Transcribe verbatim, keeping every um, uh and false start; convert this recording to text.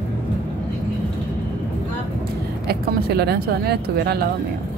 Es como si Lorenzo Daniel estuviera al lado mío.